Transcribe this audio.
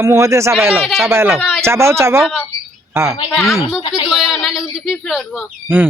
মুখ দিয়ে চাবাই লাও, চাবাই লাও, চাবাও চাবাও। হ্যাঁ। মুখটি ধোয় নাহলে কিন্তু পিঁপড়ে উঠবো।